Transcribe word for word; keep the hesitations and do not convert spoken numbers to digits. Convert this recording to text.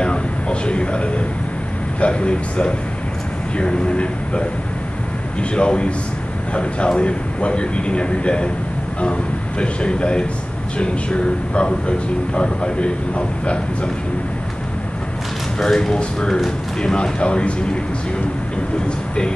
Down. I'll show you how to calculate stuff here in a minute, but you should always have a tally of what you're eating every day. Um, vegetarian diets should ensure proper protein, carbohydrate, and healthy fat consumption. Variables for the amount of calories you need to consume includes age,